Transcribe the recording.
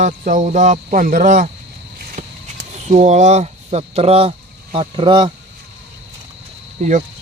14, 15, 16, 17, 18.